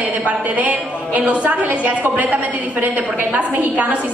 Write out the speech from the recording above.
De parte de él. En Los Ángeles ya es completamente diferente porque hay más mexicanos.